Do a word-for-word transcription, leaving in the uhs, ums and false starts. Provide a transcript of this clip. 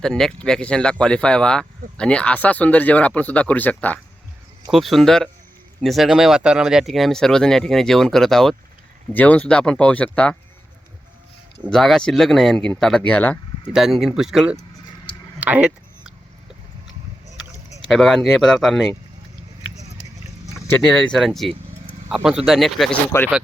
तर next वॅकेशनला qualify व्हा आणि असा सुंदर जेवण आपण सुद्धा करू शकता. खूप सुंदर निसर्गमय वातावरणामध्ये या ठिकाणी आम्ही सर्वजण या ठिकाणी जेवण करत आहोत. जेवणसुद्धा आपण पाहू शकता. जागा शिल्लक नाही आणखीन ताटात घ्यायला. इथं आणखीन पुष्कळ आहेत. हे बघा, आणखीन हे पदार्थ नाही. चटणी राहिली सरांची. आपण सुद्धा next vacation qualify.